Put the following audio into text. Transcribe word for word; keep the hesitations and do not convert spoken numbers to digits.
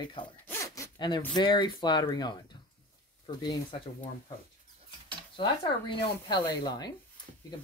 Color. And they're very flattering on for being such a warm coat. So that's our Reno and Pele line. You can